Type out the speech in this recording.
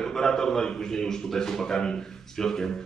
Rekuperator, no i później już tutaj z chłopakami, z Piotrkiem.